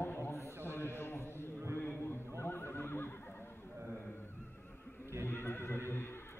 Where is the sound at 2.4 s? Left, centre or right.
Left.